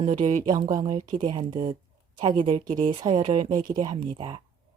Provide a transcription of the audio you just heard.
누릴 영광을 기대한 듯 자기들끼리 서열을 매기려 합니다.